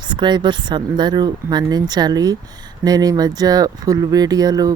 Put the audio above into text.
Subscribers అందరూ మన్నించాలి. నేను ఈ మధ్య ఫుల్ వీడియోలు